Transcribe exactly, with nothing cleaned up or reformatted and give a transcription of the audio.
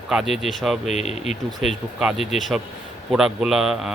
কাজে যেসব YouTube Facebook কাজে যেসব প্রোডাক্টগুলো।